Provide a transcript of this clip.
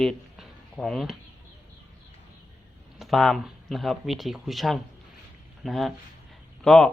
ของ ฟาร์มนะครับ วิถีครูช่าง นะฮะ ก็